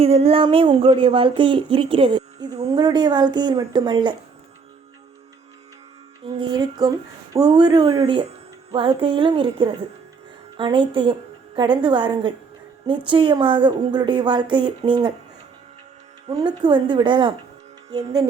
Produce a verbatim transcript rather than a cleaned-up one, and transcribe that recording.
இதெல்லாமே உங்களுடைய வாழ்க்கையில் இருக்கிறது. இது உங்களுடைய வாழ்க்கையில் மட்டுமல்ல, இங்கு இருக்கும் ஒவ்வொருவருடைய வாழ்க்கையிலும் இருக்கிறது. அனைத்தையும் கடந்து வாருங்கள். நிச்சயமாக உங்களுடைய வாழ்க்கையில் நீங்கள் முன்னுக்கு வந்து விடலாம். எந்த.